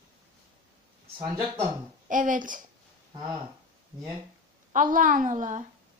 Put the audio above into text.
Sancaktan mı? Evet. Ha. Niye? Allah'ın Allah.